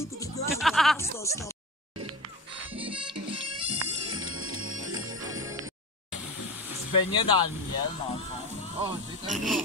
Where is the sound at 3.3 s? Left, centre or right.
Right.